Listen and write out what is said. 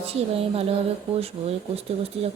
এবার আমি ভালোভাবে কষবো। কষতে কষতে যখন।